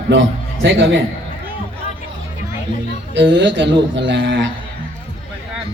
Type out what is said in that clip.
เนาะใช่ก่อนแม่ เออกับลูกกันละ